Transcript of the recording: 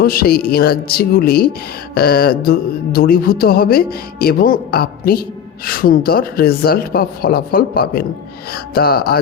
সেই এনার্জিগুলি দূরীভূত হবে এবং আপনি সুন্দর রেজাল্ট বা ফলাফল পাবেন। তা।